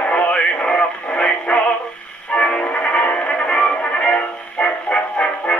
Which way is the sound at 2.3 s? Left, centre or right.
Centre.